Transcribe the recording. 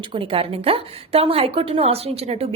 కారణంగా తాము హైకోర్టును ఆశ్రయించినట్టు.